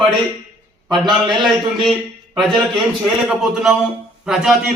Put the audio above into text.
పడి 14 నెలలు అవుతుంది. ప్రజలకు ఏం చేయలేకపోతున్నాము. ప్రజా.